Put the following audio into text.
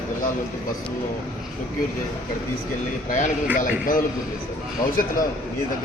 జిల్లాల నుంచి బస్సులను ప్రొక్యూర్ చేసి ఇక్కడ తీసుకెళ్ళి ప్రయాణికులు చాలా ఇబ్బందులకు గురి చేశారు. భవిష్యత్తులో మీ దగ్గర.